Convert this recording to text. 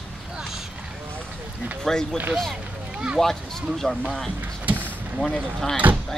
You prayed with us. You watched us lose our minds, one at a time.